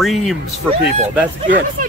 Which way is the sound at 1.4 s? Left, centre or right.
Right.